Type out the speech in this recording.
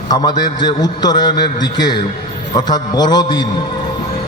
আমাদের যে উত্তরায়ণের দিকে, অর্থাৎ বড়দিন।